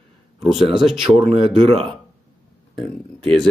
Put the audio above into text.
Ռուսերեն ասած չորնայա դыра։